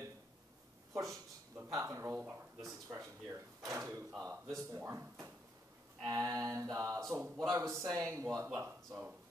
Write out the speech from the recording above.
Pushed the path integral, or this expression here, into this form. And so what I was saying was, well, so